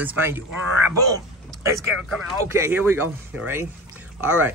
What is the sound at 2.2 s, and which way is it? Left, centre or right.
Speech, centre.